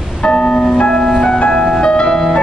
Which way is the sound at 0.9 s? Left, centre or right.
Centre.